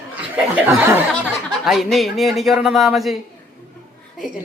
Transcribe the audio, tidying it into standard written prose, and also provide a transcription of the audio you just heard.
ആ, ഇനി എനിക്ക് ഒരെണ്ണം താ അമ്മച്ചി.